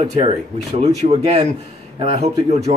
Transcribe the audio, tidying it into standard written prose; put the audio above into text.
Military. We salute you again, and I hope that you'll join.